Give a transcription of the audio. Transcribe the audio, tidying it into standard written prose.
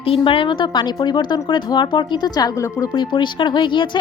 তিনবারের মতো পানি পরিবর্তন করে ধোয়ার পর কিন্তু চালগুলো পুরোপুরি পরিষ্কার হয়ে গিয়েছে।